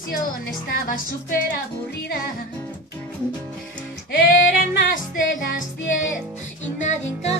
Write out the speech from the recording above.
Estaba súper aburrida. Eran más de las 10 y nadie en casa.